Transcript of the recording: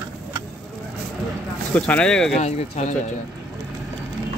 इसको छाना जाएगा क्या? हाँ, इसको छाना जाएगा।